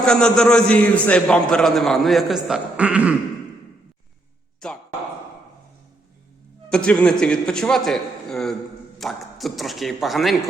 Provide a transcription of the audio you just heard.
На дорозі і все, бампера нема. Ну, якось так. Так. Потрібно йти відпочивати. Так, тут трошки поганенько.